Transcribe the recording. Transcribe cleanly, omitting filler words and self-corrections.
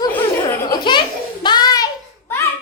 Okay, bye.